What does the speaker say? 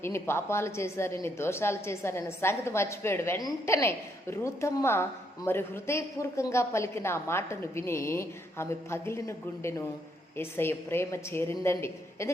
ఇన్ని పాపాలు చేశారు, ఇన్ని దోషాలు చేశారన్న సంగతి మర్చిపోయాడు. వెంటనే రూతమ్మ మరి హృదయపూర్వకంగా పలికిన ఆ మాటను విని ఆమె పగిలిన గుండెను యేసయ్య ప్రేమ చేరిందండి.